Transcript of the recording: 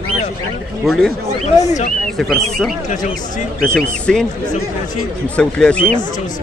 قول لي. 06 63 63 35.